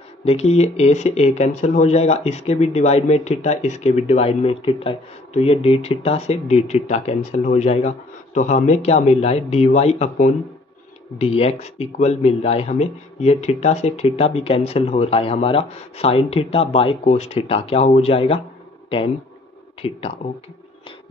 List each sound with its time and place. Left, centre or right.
0.2 s speech: left
19.8 s speech: left